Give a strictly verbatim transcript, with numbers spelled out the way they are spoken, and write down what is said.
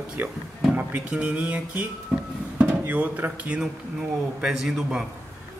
Aqui, ó, uma pequenininha aqui e outra aqui no, no pezinho do banco.